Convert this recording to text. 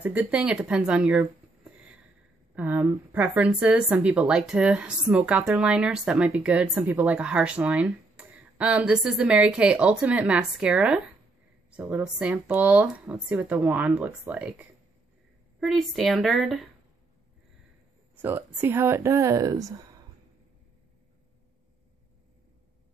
A good thing. It depends on your preferences. Some people like to smoke out their liners. So that might be good. Some people like a harsh line. This is the Mary Kay Ultimate Mascara. It's a little sample. Let's see what the wand looks like. Pretty standard. So let's see how it does.